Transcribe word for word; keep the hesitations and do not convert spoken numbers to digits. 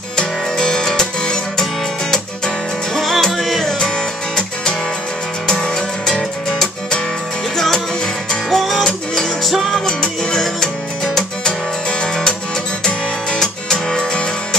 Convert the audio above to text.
Oh yeah. You're gonna walk with me and talk with me, baby.